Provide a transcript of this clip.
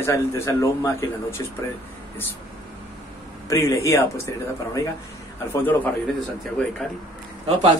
De esa loma que en la noche es privilegiada pues tener esa panorámica. Al fondo los farallones de Santiago de Cali. Estamos pasando.